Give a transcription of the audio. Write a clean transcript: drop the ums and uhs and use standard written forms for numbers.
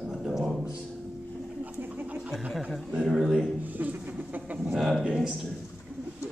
My dogs. Literally, not gangster.